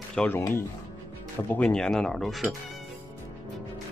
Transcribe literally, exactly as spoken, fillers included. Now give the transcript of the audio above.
比较容易，它不会粘的哪儿都是。